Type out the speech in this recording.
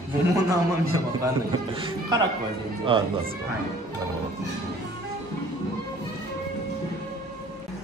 桃の甘みはわかんないけど、辛くは全然。あ、なんですか。はい。なるほど。